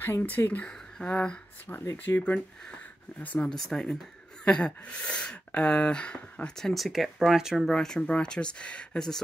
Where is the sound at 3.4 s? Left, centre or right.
Centre.